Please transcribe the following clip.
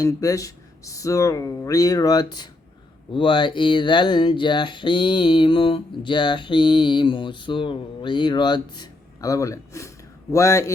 পেশ সুইরাত, ওয়া ইযাল জাহিমু জাহিমু সুইরাত। আবার বলেন, ওয়া।